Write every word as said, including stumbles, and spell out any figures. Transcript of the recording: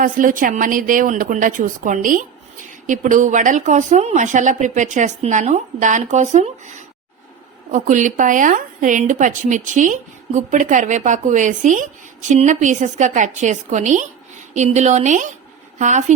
అసలు చెమ్మనిదే ఉండకుండా చూసుకోండి. ఇప్పుడు వడల కోసం మసాలా ప్రిపేర్ చేస్తున్నాను. దానికోసం ఒక ఉల్లిపాయ, రెండు పచ్చిమిర్చి, గుప్పెడు కరివేపాకు వేసి చిన్న పీసెస్గా కట్ చేసుకొని ఇందులోనే హాఫ్.